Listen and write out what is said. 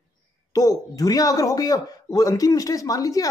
तो झुर्रियां अगर हो गई, अब वो अंतिम स्टेज मान लीजिए।